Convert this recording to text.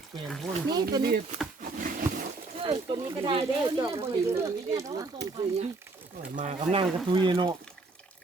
นี่ตัวนี้ ตัวนี้ก็ได้เด้อจอก มากำลังกระทุยเนาะ